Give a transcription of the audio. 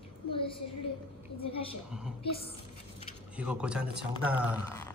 木的喜事绿，已经开始。Peace。一个国家的强大。